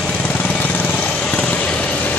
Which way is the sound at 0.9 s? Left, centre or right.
Centre.